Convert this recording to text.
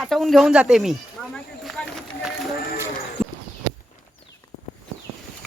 पाठवून घेऊन जाते मी.